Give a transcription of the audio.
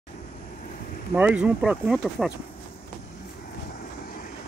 Mais um pra conta, Fátima.